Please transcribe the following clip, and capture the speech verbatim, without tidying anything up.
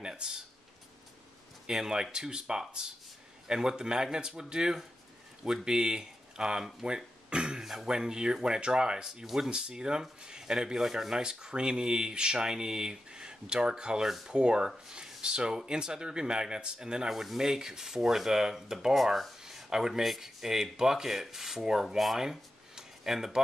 Magnets in like two spots. And what the magnets would do would be um, when when you when it dries, you wouldn't see them, and it'd be like a nice creamy, shiny, dark colored pour. So inside there would be magnets, and then I would make for the, the bar, I would make a bucket for wine, and the bucket